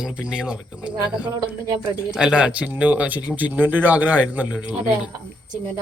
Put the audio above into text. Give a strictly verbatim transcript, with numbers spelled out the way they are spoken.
പിന്നെയും നടക്കുന്നുണ്ട്. വിവാദങ്ങളോടൊന്നും ഞാൻ പ്രതികരിക്കും. അല്ല, ചിന്നു, ശരിക്കും ചിന്നുവിന്റെ ഒരു ആഗ്രഹമായിരുന്നല്ലോ ഒരു അതെ, ചിന്നുവിന്റെ.